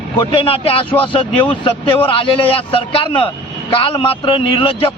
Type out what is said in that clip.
खोटे नाटे आश्वासन देऊन सत्तेवर आलेल्या या सरकारनं काल मात्र निर्लज्ज.